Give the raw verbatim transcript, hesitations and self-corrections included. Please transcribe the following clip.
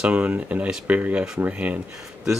Summon an Ice Barrier guy from your hand. This